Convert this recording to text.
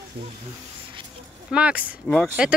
Макс, Макс. Это.